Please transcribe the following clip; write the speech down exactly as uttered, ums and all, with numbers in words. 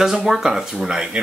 Doesn't work on a ThruNite. You